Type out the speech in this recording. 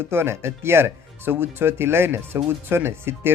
ખેડૂતોને અત્યારે 1400થી લઈને 1470.